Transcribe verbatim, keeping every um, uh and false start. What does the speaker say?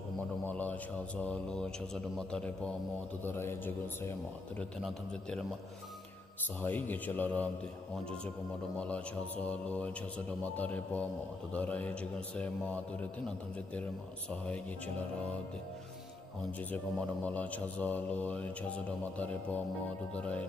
Pama Mala Cha Lo Cha Sa Ma Ta Re Pa Mo Tu Da Ra Ye Je Gun Se Ma Tu Re Te Na Tham Je Te Re Ma Sahai Ge Che La Ram De Om Je Je Pama Mala Cha Sa Lo Cha Sa Ma Ta Re Pa Mo Tu Da Ra Ye Je Gun Se Ma Tu Re Te Na Tham Je Te Re Ma Sahai Ge Che La Ra De Om Je Je Pama Mala Cha Sa Lo Cha Sa Ma Ta Re Pa Mo Tu Da Ra Ye.